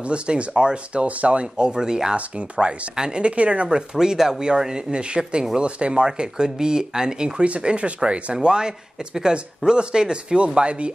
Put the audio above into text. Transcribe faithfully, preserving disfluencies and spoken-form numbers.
Listings are still selling over the asking price. And indicator number three that we are in a shifting real estate market could be an increase of interest rates. And why? It's because real estate is fueled by the